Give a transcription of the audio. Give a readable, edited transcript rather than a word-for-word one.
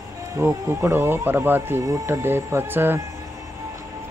वो कुकडो परबाती उठ देपच।